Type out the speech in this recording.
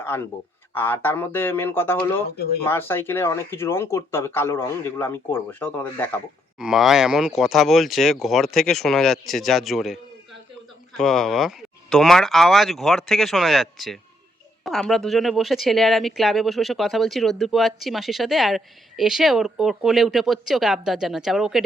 আনবো। আর তার মধ্যে মেন কথা হলো মার সাইকেলে অনেক কিছু রং করতে হবে, কালো রং, যেগুলো আমি করবো সেটাও তোমাদের দেখাবো। মা এমন কথা বলছে ঘর থেকে শোনা যাচ্ছে, যা জোরে। বাবা, তোমার আওয়াজ ঘর থেকে শোনা যাচ্ছে। আমরা দুজনে বসে, ছেলে আর আমি ক্লাবে বসে বসে কথা বলছি, রোদ্দুর পোয়াচ্ছি মাসির সাথে, আর এসে ওর কোলে উঠে পড়ছে, ওকে আবদার জানাচ্ছে, আবার ওকে।